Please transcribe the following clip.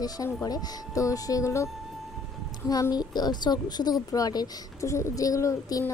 Suggestion করে, তো সেগুলো আমি শুধু ব্রডের, তো যেগুলো 3।